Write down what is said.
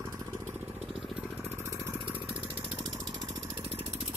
(no speech)